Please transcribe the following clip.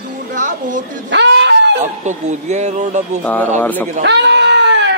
अब तो कूद गए रोड, अब तार वार सब।